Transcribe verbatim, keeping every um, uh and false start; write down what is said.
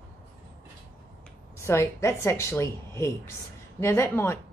So that's actually heaps. Now that might